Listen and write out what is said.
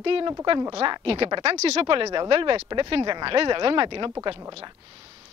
No puc esmorzar. I que, per tant, si sopo a les 10 del vespre, fins demà a les 10 del matí no puc esmorzar.